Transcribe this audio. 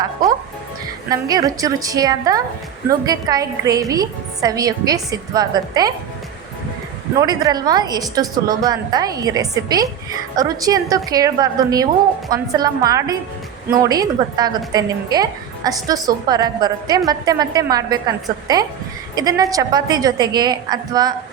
ಸಾಕು, ನಮಗೆ ರುಚಿ ರುಚಿಯಾದ ನುಗ್ಗೆಕಾಯಿ ಗ್ರೇವಿ ಸವಿಯೋಕ್ಕೆ ಸಿದ್ಧವಾಗುತ್ತೆ. ನೋಡಿದ್ರಲ್ವ ಎಷ್ಟು ಸುಲಭ ಅಂತ ಈ ರೆಸಿಪಿ. ರುಚಿ ಅಂತೂ ಕೇಳಬಾರ್ದು, ನೀವು ಒಂದ್ಸಲ ಮಾಡಿ ನೋಡಿ ಗೊತ್ತಾಗುತ್ತೆ ನಿಮಗೆ, ಅಷ್ಟು ಸೂಪರಾಗಿ ಬರುತ್ತೆ. ಮತ್ತೆ ಮತ್ತೆ ಮಾಡಬೇಕನ್ಸುತ್ತೆ. ಇದನ್ನು ಚಪಾತಿ ಜೊತೆಗೆ ಅಥವಾ.